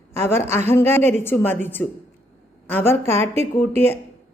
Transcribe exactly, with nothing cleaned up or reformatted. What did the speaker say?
അവർ അഹങ്കരിച്ചു മദിച്ചു. അവർ കാട്ടിക്കൂട്ടിയ.